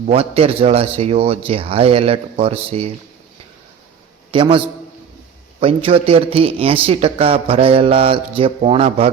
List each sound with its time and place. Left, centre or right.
0.1 s a man's voice: right
4.3 s a man's voice: right